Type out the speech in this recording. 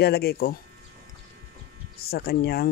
Ilalagay ko sa kanyang.